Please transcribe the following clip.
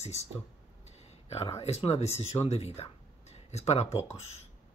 Insisto. Ahora, es una decisión de vida. Es para pocos.